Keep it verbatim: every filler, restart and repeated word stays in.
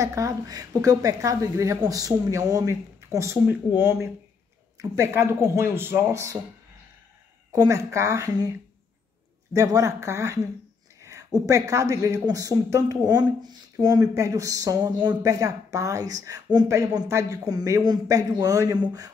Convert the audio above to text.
Pecado, porque o pecado, igreja, consome o homem, consome o homem. O pecado corrói os ossos, come a carne, devora a carne. O pecado, igreja, consome tanto o homem que o homem perde o sono, o homem perde a paz, o homem perde a vontade de comer, o homem perde o ânimo.